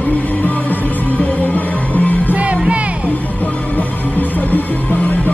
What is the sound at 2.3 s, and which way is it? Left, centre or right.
Music, right.